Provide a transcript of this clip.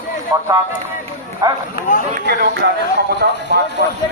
অর্থাৎ উইকেট এবং রানের ক্ষমতা 5-5।